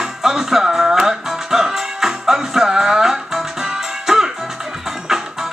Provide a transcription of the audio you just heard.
Other side. Other side.